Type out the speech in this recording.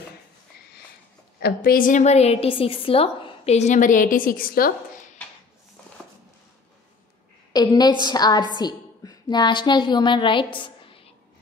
Page number 86లో NHRC, national human rights.